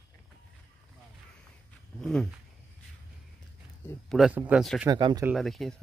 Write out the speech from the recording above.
पूरा सब कंस्ट्रक्शन का काम चल रहा है। देखिए।